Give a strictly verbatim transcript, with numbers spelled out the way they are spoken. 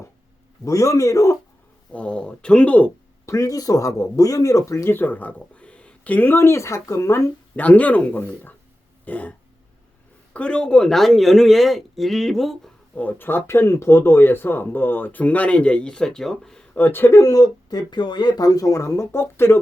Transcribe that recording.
무혐의로 어, 전부 불기소하고 무혐의로 불기소를 하고 김건희 사건만 남겨놓은 겁니다. 예. 그러고 난 연후에 일부 어, 좌편 보도에서 뭐 중간에 이제 있었죠. 어, 최병묵 대표의 방송을 한번 꼭 들어.